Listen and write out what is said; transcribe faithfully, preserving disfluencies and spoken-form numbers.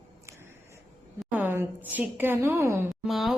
சிக்கனும் மாவு.